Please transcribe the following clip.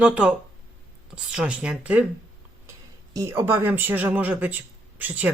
No to wstrząśnięty i obawiam się, że może być.